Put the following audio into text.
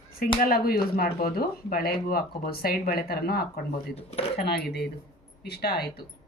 Single ಆಗು use ಮಾಡ್ಬೋದು, ಬಳೆಗೂ ಹಾಕ್ಕೋಬೋದು, ಸೈಡ್ ಬಳೆ ಥರನೂ ಹಾಕ್ಕೊಳ್ಬೋದು. ಇದು ಚೆನ್ನಾಗಿದೆ, ಇದು ಇಷ್ಟ ಆಯಿತು.